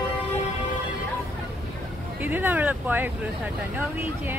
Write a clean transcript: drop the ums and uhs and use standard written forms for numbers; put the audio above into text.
ഇത് നമ്മൾ പോയ ക്രൂസ് ആട്ടോ, നോർവീജിയൻ.